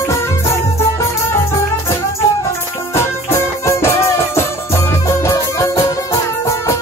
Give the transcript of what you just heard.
(no speech)